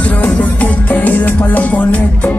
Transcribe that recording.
Quiero verte tete y de espalda ponete.